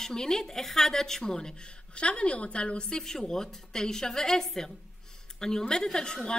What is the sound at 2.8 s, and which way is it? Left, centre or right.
A woman's voice, centre.